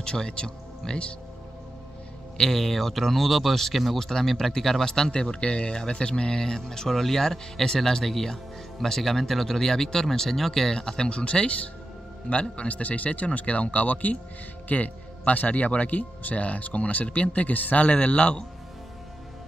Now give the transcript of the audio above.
8 hecho, ¿veis? Otro nudo pues que me gusta también practicar bastante porque a veces me suelo liar es el as de guía. Básicamente el otro día Víctor me enseñó que hacemos un 6, ¿vale? Con este 6 hecho nos queda un cabo aquí que pasaría por aquí, o sea, es como una serpiente que sale del lago.